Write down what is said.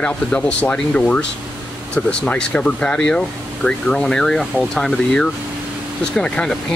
Out the double sliding doors to this nice covered patio, great grilling area all time of the year. Just going to kind of pan.